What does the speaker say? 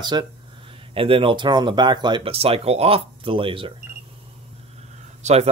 it, and then it'll turn on the backlight but cycle off the laser. So I thought,